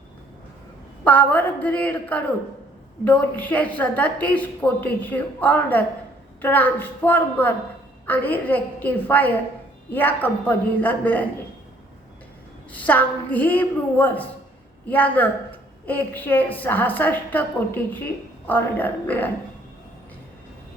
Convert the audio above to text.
Power ग्रीडकडून 237 कोटीची order transformer आणि rectifier या कंपनीला मिळाली. सांघी मुव्हर्स यांना 166 कोटीची ऑर्डर मिळाली.